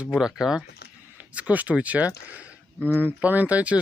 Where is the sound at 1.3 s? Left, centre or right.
Right.